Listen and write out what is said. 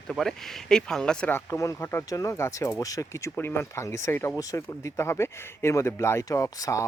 পারে। এই ফাঙ্গাসের আক্রমণ ঘটার জন্য গাছে অবশ্যই কিছু পরিমাণ ফাঙ্গিসাইড অবশ্যই দিতে হবে। এর মধ্যে ব্লাইটক্স, সাপ।